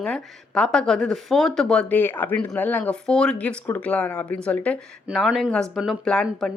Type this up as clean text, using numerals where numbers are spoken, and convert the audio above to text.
பாப்பாவுக்கு வந்து இது 4th birthday அப்படின்றதுனால நாங்கள் 4 கிஃப்ட்ஸ் கொடுக்கலாம் அப்படின்னு சொல்லிட்டு நானும் எங்கள் ஹஸ்பண்டும் பிளான் பண்ணி.